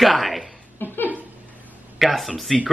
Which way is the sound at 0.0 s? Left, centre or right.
Centre.